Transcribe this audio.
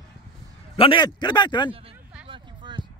Run again. Get it back, Devin.